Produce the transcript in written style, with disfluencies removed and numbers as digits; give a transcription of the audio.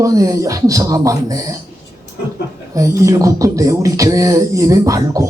안에 행사가 많네. 일곱 군데 우리 교회 예배 말고.